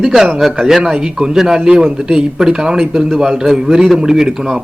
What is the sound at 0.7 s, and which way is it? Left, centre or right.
Speech, centre.